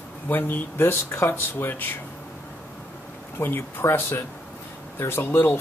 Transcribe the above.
This cut switch, when you press it, there's a little